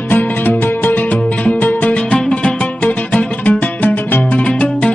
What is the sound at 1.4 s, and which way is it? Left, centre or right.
Music, left.